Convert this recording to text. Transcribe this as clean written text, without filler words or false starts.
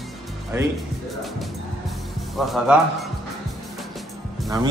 Ahí. Baja acá. Una.